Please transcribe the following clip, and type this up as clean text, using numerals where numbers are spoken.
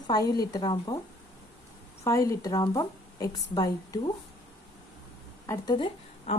5 litre ആകുമ്പം x by 2. അടുത്തത്.